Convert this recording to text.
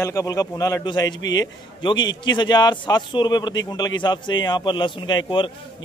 हल्का फुल्का पूना लड्डू साइज भी है, जो कि 21,700 रुपये प्रति क्विंटल के हिसाब से यहाँ पर लहसुन का एक और।